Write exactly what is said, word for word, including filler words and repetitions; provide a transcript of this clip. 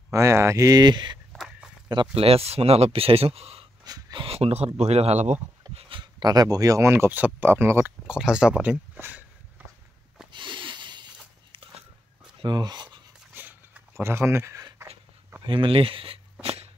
মই আহি এটা প্লেচ মানে অলপ বিচাৰিছোঁ, কোনডোখৰত বহিলে ভাল হ'ব, তাতে বহি অকণমান গপ চপ আপোনাৰ লগত কথা চথা পাতিম। ত' পথাৰখন আহি মেলি।